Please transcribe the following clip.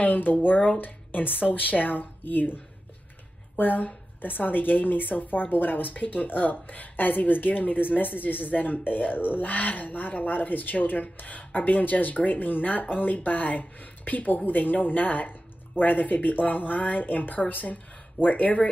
The world, and so shall you. Well, that's all he gave me so far. But what I was picking up as he was giving me this message is that a lot of his children are being judged greatly, not only by people who they know not, whether if it be online, in person, wherever.